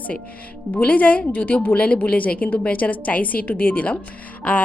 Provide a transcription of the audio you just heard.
ভুলে যায়, যদিও ভুলাইলে ভুলে যায়, কিন্তু বেচারা চাইছি একটু দিয়ে দিলাম। আর।